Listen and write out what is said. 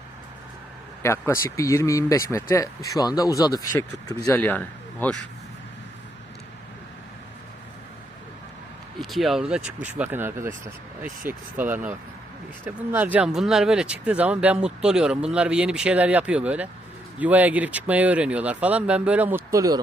Yaklaşık bir 20-25 metre şu anda uzadı, fişek tuttu, güzel yani. Hoş. İki yavru da çıkmış bakın arkadaşlar. Eşek sıpalarına bakın. İşte bunlar can. Bunlar böyle çıktığı zaman ben mutlu oluyorum. Bunlar bir yeni bir şeyler yapıyor böyle. Yuvaya girip çıkmayı öğreniyorlar falan. Ben böyle mutlu oluyorum.